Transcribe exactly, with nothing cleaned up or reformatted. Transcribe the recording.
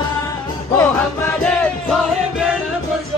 Muhammadin.